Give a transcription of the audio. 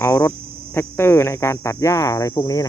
เอารถแทรกเตอร์ในการตัดหญ้าอะไรพวกนี้นะ